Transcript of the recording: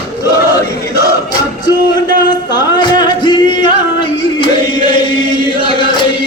Arjuna സാരഥിയായി.